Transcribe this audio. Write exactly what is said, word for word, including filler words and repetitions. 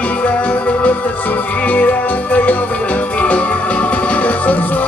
Vida, de su vida, que yo me la mía.